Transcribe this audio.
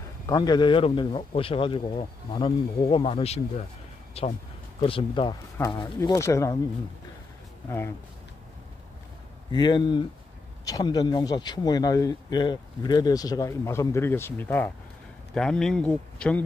관계자 여러분들이 오셔가지고 많은 노고 많으신데 참 그렇습니다. 이곳에는 유엔 참전용사 추모의 날의 유래에 대해서 제가 말씀드리겠습니다. 대한민국 정부.